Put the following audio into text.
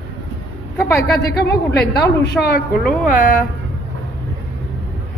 Các bạn cái gì có mất cuộc lên tao lu so của lúc à.